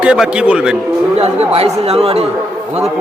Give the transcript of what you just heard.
বা কি বলবেন? আজকে 22শে জানুয়ারি আমাদের।